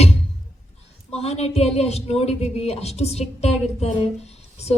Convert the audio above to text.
ಮಹಾನಟಿಯಲ್ಲಿ ಅಷ್ಟು ನೋಡಿದ್ದೀವಿ, ಅಷ್ಟು ಸ್ಟ್ರಿಕ್ಟ್ ಆಗಿರ್ತಾರೆ. ಸೊ.